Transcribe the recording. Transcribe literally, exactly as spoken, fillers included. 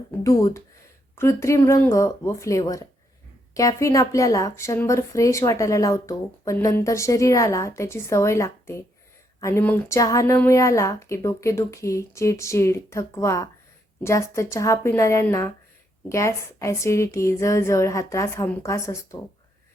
दूध, कृत्रिम रंग व फ्लेवर. कॅफिन आपल्याला क्षणभर फ्रेश वाटायला लावतो, पण नंतर शरीराला त्याची सवय लागते आणि मग चहा न मिळाला की डोकेदुखी, चिडचिड, थकवा. जास्त चहा पिणाऱ्यांना गॅस, ॲसिडिटी, जळजळ हा त्रास हमखास असतो.